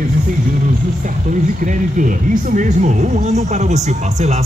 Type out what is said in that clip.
Sem juros nos cartões de crédito. Isso mesmo, um ano para você parcelar.